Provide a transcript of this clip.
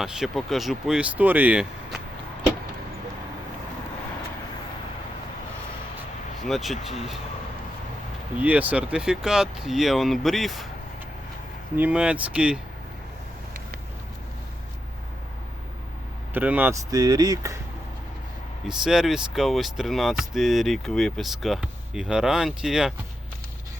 Ще покажу по історії. Значить, є сертифікат, є он бриф німецький. 13 рік. І сервіска ось 13 рік виписка, і гарантія.